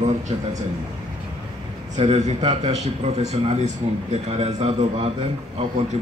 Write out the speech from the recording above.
Cetățenilor. Seriozitatea și profesionalismul de care ați dat dovadă au contribuit.